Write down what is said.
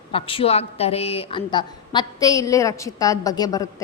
ರಕ್ಷು ಆಗ್ತಾರೆ ಅಂತ. ಮತ್ತೆ ಇಲ್ಲಿ ರಕ್ಷಿತಾದ ಬಗ್ಗೆ ಬರುತ್ತೆ.